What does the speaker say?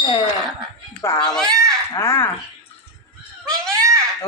പാവം. ആ.